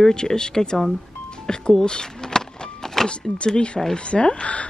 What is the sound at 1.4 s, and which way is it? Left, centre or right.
Power windows, centre.